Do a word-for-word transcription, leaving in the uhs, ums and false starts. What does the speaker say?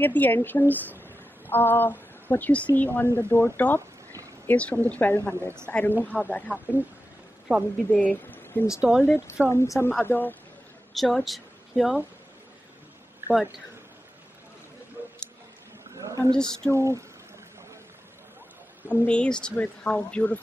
At the entrance, uh, what you see on the door top is from the twelve hundreds. I don't know how that happened. Probably they installed it from some other church here, but I'm just too amazed with how beautiful.